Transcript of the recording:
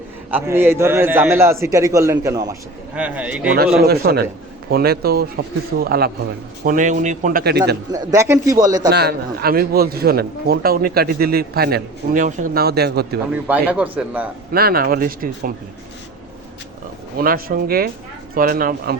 আপনি এই ধরনের ঝামেলা সিটারি করলেন কেন আমার সাথে? হ্যাঁ হ্যাঁ, এটাই। অন্য ওনার সঙ্গে শোনেন, লোকের সাথে। ফোনে তো সবকিছু আলাপ হবে না, ফোনে উনি ফোনটা কেটে দেন। না, দেখেন কি বলে তারপরে। না না, আমি বলছি শোনেন, ফোনটা উনি কাটিয়ে দিলে ফাইনাল, উনি আমার সঙ্গে নাও দেখা করতে পারেন। আপনি বায়না করছেন না? না না, আমার রেজিস্ট্রি কমপ্লিট। ওনার সঙ্গে চলেন।